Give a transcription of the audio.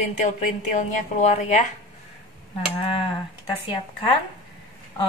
Perintil-perintilnya keluar ya. Nah, kita siapkan.